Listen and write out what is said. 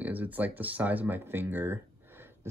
It's like the size of my finger.